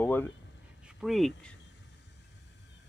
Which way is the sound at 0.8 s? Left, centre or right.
Centre.